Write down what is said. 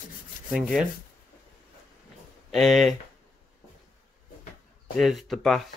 Thinking. There's the bath.